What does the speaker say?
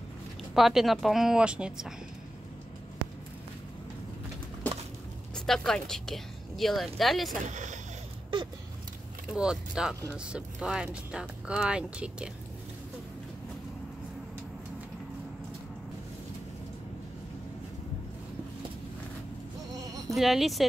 Папина помощница. Стаканчики делаем, да, Алиса? Вот так насыпаем стаканчики. Для Алисы.